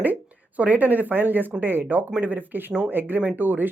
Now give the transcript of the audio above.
So rate అనేది final చేసుకుంటే document verification, agreement.